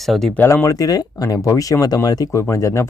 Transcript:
સૌથી પહેલાં મળતી રહે અને ભવિષ્યમાં તમારાથી કોઈપણ જાતના.